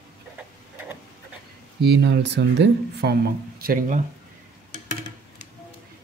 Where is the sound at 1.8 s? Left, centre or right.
Right.